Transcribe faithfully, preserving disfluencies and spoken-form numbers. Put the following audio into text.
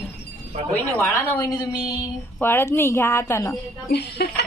वहिनी, वाळा ना वहिनी तुम्ही. वाढत नाही, घ्या हातानं.